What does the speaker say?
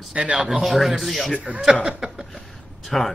And alcohol and everything else. A ton.